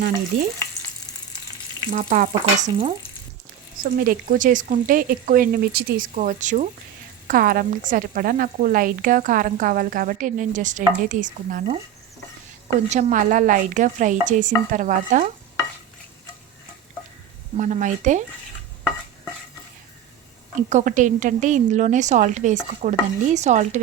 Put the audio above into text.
ఇది మా పాప కోసము. సో మీరు ఎక్కువ చేసుకుంటే ఎక్కువ ఎండుమిర్చి తీసుకోవచ్చు. కారంకి సరిపడా. నాకు లైట్గా కారం కావాలి కాబట్టి నేను జస్ట్ రెండే తీసుకున్నాను. కొంచెం అలా లైట్గా ఫ్రై చేసిన తర్వాత మనమైతే ఇంకొకటి ఏంటంటే ఇందులోనే సాల్ట్ వేసుకోకూడదండి. సాల్ట్.